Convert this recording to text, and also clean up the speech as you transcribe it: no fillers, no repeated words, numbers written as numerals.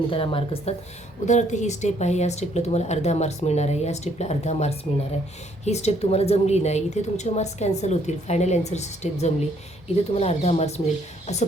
गणिताला मार्क असतात. उदाहरणार्थ ही स्टेप आहे, या स्टेपला तुम्हाला अर्धा मार्क्स मिळणार आहे, या स्टेपला अर्धा मार्क्स मिळणार आहे. ही स्टेप तुम्हाला जमली नाही, इथे तुमचे मार्क्स कॅन्सल होतील. फायनल आन्सरची स्टेप जमली, इथे तुम्हाला अर्धा मार्क्स मिळेल. असं.